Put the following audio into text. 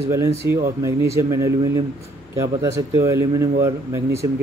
Valency of magnesium and aluminium? क्या बता सकते हो एल्यूमिनियम और मैग्नीशियम के?